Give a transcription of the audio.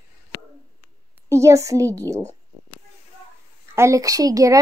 Я следил. Алексей.